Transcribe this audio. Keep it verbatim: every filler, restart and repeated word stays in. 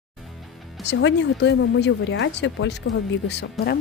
Сьогодні готуємо мою варіацію польського бігосу. Беремо